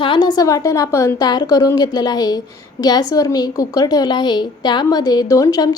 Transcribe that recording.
छान असं वाटण आपण तयार करून घेतलेलं आहे. गॅसवर मी कुकर ठेवला आहे. त्यामध्ये 2 चमचे.